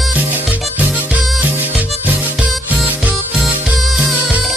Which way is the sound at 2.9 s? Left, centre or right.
Right.